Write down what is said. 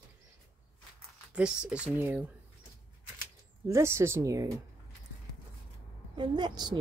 This is new. This is new. And that's new.